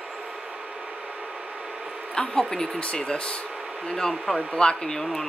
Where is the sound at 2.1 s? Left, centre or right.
Left.